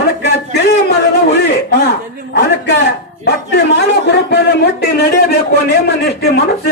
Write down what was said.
ಅದಕ್ಕ ತಿಳಿ ಮೊದಲ ಉಳಿ. ಅದಕ್ಕ ಭಕ್ತಿ ಮಾಡೋ ಗುರುಪದ ಮುಟ್ಟಿ ನಡೆಯಬೇಕು ನೇಮ ನಿಷ್ಠೆ ಮನಸ್ಸು.